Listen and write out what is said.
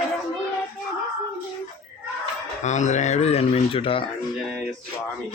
ఆంజనేయుడు జన్మించుట. ఆంజనేయ స్వామి.